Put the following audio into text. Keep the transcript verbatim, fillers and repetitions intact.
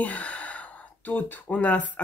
Тут у нас